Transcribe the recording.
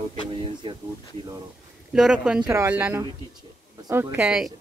Che emergenza tutti loro. Loro controllano. Security c'è. La sicurezza Ok. c'è.